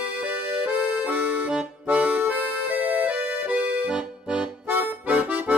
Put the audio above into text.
(no speech)